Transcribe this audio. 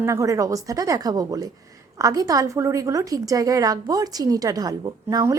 রান্নাঘরের অবস্থাটা দেখাবো বলে। আগে তালফুলুরিগুলো ঠিক জায়গায় রাখবো আর চিনিটা ঢালবো, না হলে।